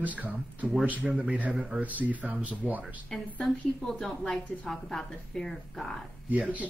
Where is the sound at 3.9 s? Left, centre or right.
Centre.